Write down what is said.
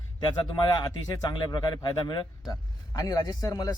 त्याचा तुम्हाला अतिशय चांगल्या प्रकारे फायदा मिळेल. आणि राजेश सर, मला.